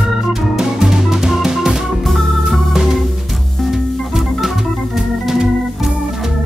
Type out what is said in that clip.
(no speech)